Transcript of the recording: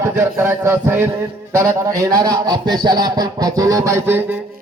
जर करायचं असेल तर येणाऱ्या अपयशाला आपण पचवलं पाहिजे.